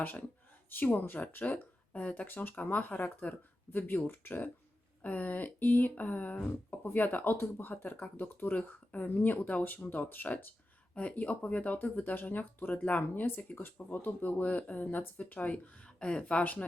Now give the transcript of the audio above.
Siłą rzeczy ta książka ma charakter wybiórczy i opowiada o tych bohaterkach, do których mnie udało się dotrzeć, i opowiada o tych wydarzeniach, które dla mnie z jakiegoś powodu były nadzwyczaj ważne.